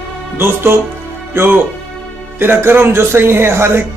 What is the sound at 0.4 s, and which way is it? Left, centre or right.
Speech, right.